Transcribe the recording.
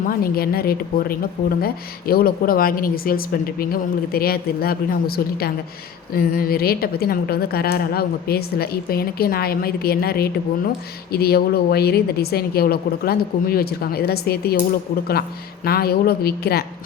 நீங்கள் என்ன ரேட்டு போடுறீங்களோ போடுங்க, எவ்வளோ கூட வாங்கி நீங்கள் சேல்ஸ் பண்ணிருப்பீங்க, உங்களுக்கு தெரியாது இல்லை அப்படின்னு அவங்க சொல்லிட்டாங்க. ரேட்டை பற்றி நம்மக்கிட்ட வந்து கராரெல்லாம் அவங்க பேசலை. இப்போ எனக்கே நான் ஏம்மா இதுக்கு என்ன ரேட்டு போடணும், இது எவ்வளோ ஒயரு, இந்த டிசைனுக்கு எவ்வளோ கொடுக்கலாம், இந்த குமிழி வச்சுருக்காங்க, இதெல்லாம் சேர்த்து எவ்வளோ கொடுக்கலாம், நான் எவ்வளோக்கு விற்கிறேன்.